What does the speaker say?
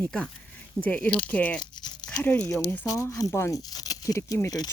그러니까 이제 이렇게 칼을 이용해서 한번 기름기미를.